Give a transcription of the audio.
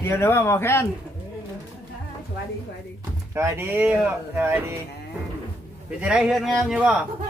ດຽວເດີວ່າໝໍແຄນ. ສະບາຍດີ ສະບາຍດີ ສະບາຍດີ ສະບາຍດີ. ເປັນຈັ່ງໃດ ເຮືອນງາມຢູ່ບໍ່?